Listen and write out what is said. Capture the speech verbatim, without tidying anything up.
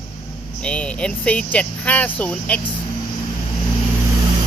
นี่ เอ็น ซี เจ็ดห้าศูนย์ เอ็กซ์.